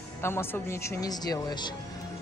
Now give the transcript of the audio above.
Там особо ничего не сделаешь.